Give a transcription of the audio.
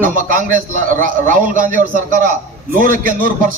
ನಮ್ಮ ಕಾಂಗ್ರೆಸ್ ರಾಹುಲ್ ಗಾಂಧಿ ಅವರ ಸರ್ಕಾರ 100ಕ್ಕೆ 100%.